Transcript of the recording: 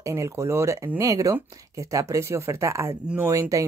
En el color negro, que está a precio oferta a 99.